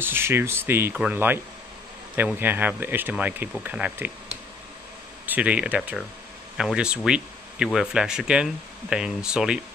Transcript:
This shows the green light. Then we can have the HDMI cable connected to the adapter. And we just wait, it will flash again, then solid.